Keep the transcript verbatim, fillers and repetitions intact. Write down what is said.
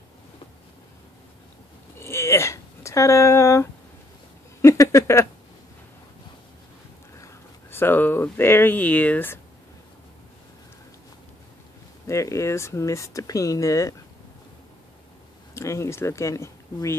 Yeah, ta-da! So there he is. There is Mister Peanut. And he's looking really